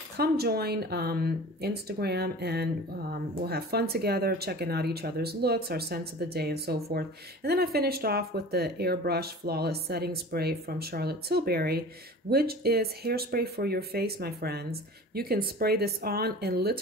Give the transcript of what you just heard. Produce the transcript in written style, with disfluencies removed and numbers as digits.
Come join Instagram and we'll have fun together, checking out each other's looks, our scents of the day, and so forth. And then I finished off with the Airbrush Flawless Setting Spray from Charlotte Tilbury, which is hairspray for your face, my friends. You can spray this on and literally